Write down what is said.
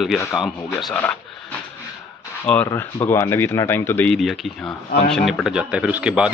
गया, काम हो गया सारा। और भगवान ने भी इतना टाइम तो दे ही दिया कि हाँ फंक्शन निपट जाता है, फिर उसके बाद।